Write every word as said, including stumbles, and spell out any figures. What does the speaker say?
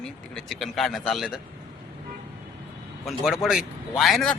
तिकडे चिकन काढणं चाललंय तर पण बडबड वायाने जात.